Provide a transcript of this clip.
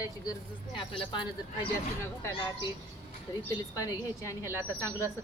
याची गरजच नाही आपल्याला. पानं जर पाहिजे असतील ना घोटायला ते, तर इथलेच पाने घ्यायचे आणि ह्याला आता चांगलं असं.